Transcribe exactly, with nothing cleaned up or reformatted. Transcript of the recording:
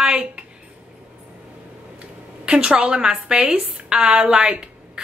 Like controlling my space. I like